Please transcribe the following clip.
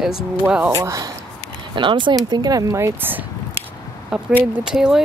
As well. And honestly, I'm thinking I might upgrade the taillight.